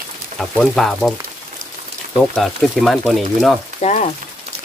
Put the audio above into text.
ถ้าฝนฟ้าบ่ตกก็คือสิมันกว่านี้อยู่เนาะ จ้า